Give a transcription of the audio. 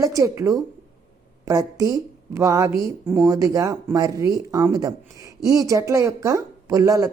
చెట్లు ప్రత్తి, వావి, మోదుగ, మర్రి, ఆముదం. ఈ చెట్ల యొక్క పుల్లలతో.